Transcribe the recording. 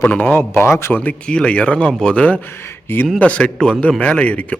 பண்ணணும், பாக்ஸ் வந்து கீழே இறங்கும் போது இந்த செட்டு வந்து மேலே ஏறிக்கும்.